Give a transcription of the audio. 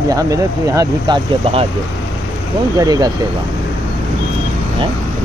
यहाँ मिले तो यहाँ भी काट के बहा दे, कौन करेगा सेवा है?